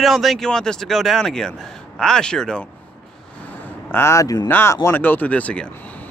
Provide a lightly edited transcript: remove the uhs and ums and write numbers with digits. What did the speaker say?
Don't think you want this to go down again. I sure don't. I do not want to go through this again.